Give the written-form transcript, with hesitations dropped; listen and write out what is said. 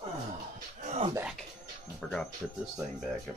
I'm back. I forgot to put this thing back up.